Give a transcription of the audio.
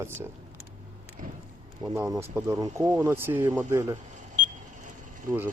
Вона у нас подарункова на цій моделі. Дуже.